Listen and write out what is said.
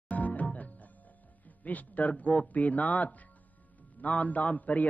Mister Gopinath, நான் தான் பெரிய.